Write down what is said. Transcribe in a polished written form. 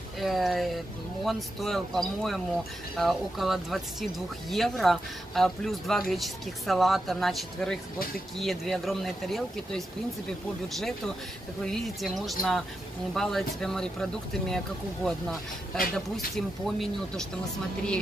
Он стоил, по-моему, около 22 евро, плюс два греческих салата на четверых, вот такие две огромные тарелки. То есть, в принципе, по бюджету, как вы видите, можно баловать себя морепродуктами как угодно. Допустим, по меню, то, что мы смотрели.